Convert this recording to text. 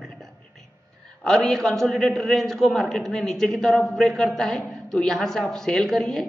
Target है। और ये कंसोलिडेटेड रेंज को मार्केट ने नीचे की तरफ ब्रेक करता है तो यहाँ से आप सेल करिए।